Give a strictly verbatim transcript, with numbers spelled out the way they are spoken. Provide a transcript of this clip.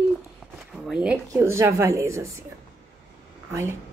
Olha aqui os javalis assim, ó. Olha.